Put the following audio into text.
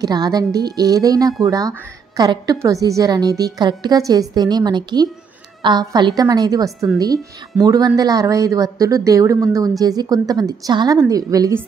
రాదండి. ఏదైనా కూడా కరెక్ట్ ప్రొసీజర్ అనేది కరెక్ట్గా చేస్తేనే మనకి ఆ ఫలితం అనేది వస్తుంది. 365 వత్తులు దేవుడి ముందు ఉంచేసి కొంతమంది చాలామంది.